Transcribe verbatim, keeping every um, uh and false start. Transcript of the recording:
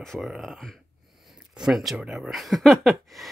For uh, French or whatever.